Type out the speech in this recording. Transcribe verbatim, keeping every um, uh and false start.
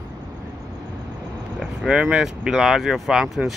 The famous Bellagio Fountain.